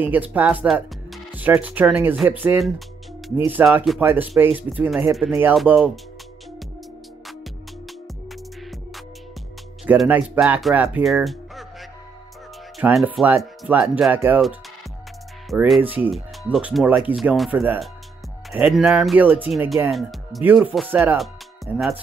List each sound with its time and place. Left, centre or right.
0.0 s speech: centre
9.8 s speech: centre
12.7 s speech: centre
15.5 s speech: centre